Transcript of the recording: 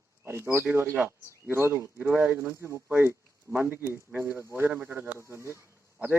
మరి డోర్ డెలివరీగా ఈరోజు 25 నుంచి 30 మందికి మేము ఈరోజు భోజనం పెట్టడం జరుగుతుంది. అదే.